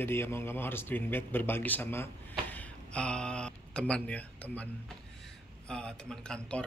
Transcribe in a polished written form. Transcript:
Jadi ya mau nggak mau harus twin bed, berbagi sama teman ya, teman kantor.